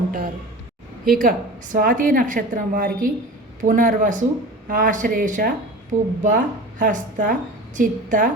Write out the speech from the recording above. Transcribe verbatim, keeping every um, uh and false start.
ఉంటారు. ఇక స్వాతి నక్షత్రం వారికి పునర్వసు, ఆశ్లేష, పుబ్బ, హస్త, చిత్త.